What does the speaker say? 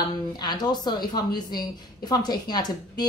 And also if I'm taking out a